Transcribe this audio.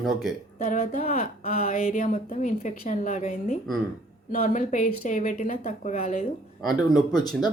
తర్వాత ఆ ఏరియా మొత్తం ఇన్ఫెక్షన్ లాగా అయింది. నార్మల్ పేస్ట్ ఏ పెట్టినా తక్కువ కాలేదు. అంటే నొప్పి వచ్చిందా?